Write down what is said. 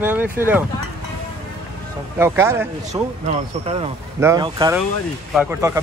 Mesmo, hein, filhão? É o cara, é? Eu sou? Não, não sou o cara não. Não. É o cara, o Ari. Vai cortar o cabelo.